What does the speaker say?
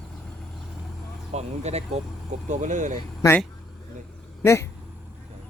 ฝั่งนู้นก็ได้กบกบตัวเบ้อเร่อเลย ไหน นี่ นี่